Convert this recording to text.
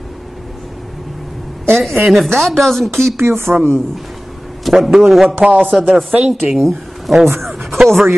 And if that doesn't keep you from doing what Paul said, they're fainting over